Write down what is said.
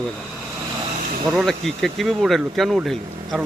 ঘটনাটা কি, কে কীভাবে উঠাইলো, কেন উঠাইলো, কারণ?